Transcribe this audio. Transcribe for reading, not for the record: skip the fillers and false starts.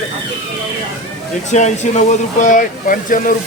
180, 90 रुपये, 95 रुपये.